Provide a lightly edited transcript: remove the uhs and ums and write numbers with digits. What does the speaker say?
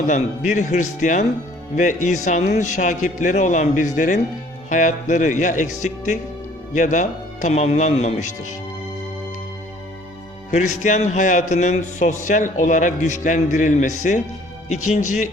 Bir Hristiyan ve İsa'nın şakirtleri olan bizlerin hayatları ya eksiktir ya da tamamlanmamıştır. Hristiyan hayatının sosyal olarak güçlendirilmesi ikinci.